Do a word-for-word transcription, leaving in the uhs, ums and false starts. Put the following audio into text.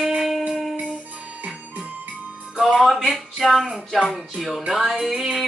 Có biết chăng trong chiều nay.